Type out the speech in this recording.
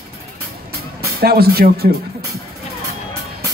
That was a joke too.